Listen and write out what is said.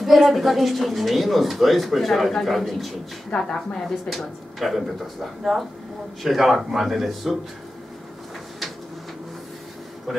2 radical din 5. Minus 12 radical din 5. Gata, acum îi aveți pe toți. Îi avem pe toți, da. Da. Bun. Și egal acum de desubt.